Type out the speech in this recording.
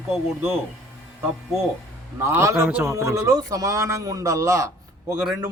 అనుకోకూడదు, తప్పు. నాలుగు మూలలు సమానంగా ఉండాలా. ఒక రెండు.